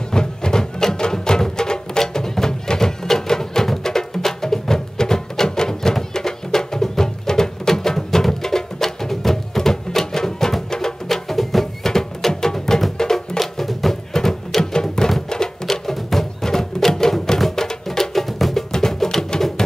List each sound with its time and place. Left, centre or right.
0.1 s music: left
13.4 s music: centre
14.1 s music: centre
15.7 s music: centre
19.3 s music: left